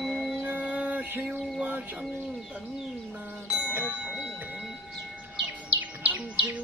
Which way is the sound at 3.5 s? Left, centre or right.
Centre.